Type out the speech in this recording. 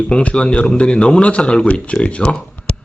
이 공식은 여러분들이 너무나 잘 알고 있죠, 그죠?